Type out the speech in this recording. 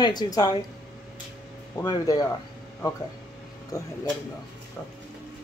Ain't too tight. Well, maybe they are. Okay. Go ahead, let them go. Go.